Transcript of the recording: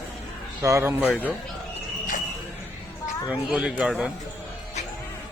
ಪ್ರಾರಂಭ ಇದು ರಂಗೋಲಿ ಗಾರ್ಡನ್.